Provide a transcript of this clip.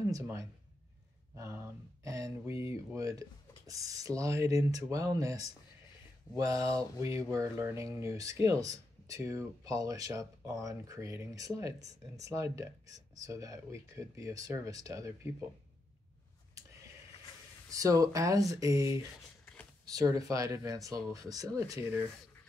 Friends of mine. And we would slide into wellness while we were learning new skills to polish up on creating slides and slide decks so that we could be of service to other people. So as a certified advanced level facilitator,